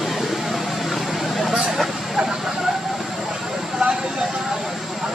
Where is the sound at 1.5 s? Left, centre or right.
Centre.